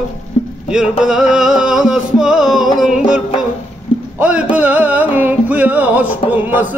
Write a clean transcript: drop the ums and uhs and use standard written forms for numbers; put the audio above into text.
Yer bilan osmoning bir pul, oy bilan quyosh bo'lmasa.